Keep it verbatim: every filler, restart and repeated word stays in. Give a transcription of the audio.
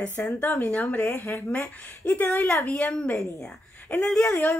Presento, mi nombre es Esme y te doy la bienvenida. En el día de hoy